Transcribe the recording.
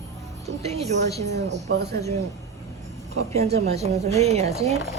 뚱땡이 좋아하시는 오빠가 사준 커피 한 잔 마시면서 회의해야지.